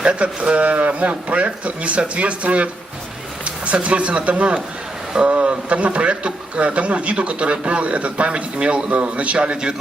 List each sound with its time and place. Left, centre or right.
0.0 s a man's voice: right